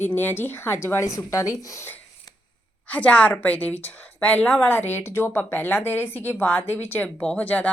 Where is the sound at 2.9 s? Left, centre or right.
Centre.